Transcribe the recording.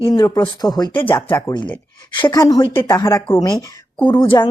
ইন্দ্রপ্রস্থ হইতে যাত্রা করিলেন। সেখান হইতে তাহারা ক্রমে কুরুজাং।